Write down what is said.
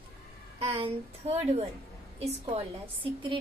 And third one is called as